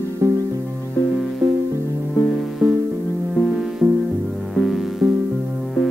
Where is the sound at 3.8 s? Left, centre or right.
Right.